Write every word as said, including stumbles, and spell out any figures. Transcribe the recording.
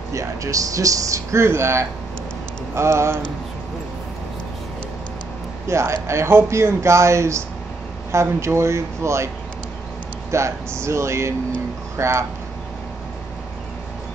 Yeah, just, just screw that. Um, yeah, I, I hope you guys have enjoyed, like, that zillion crap.